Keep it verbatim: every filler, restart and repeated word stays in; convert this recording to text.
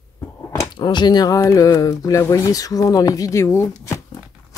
En général, vous la voyez souvent dans mes vidéos.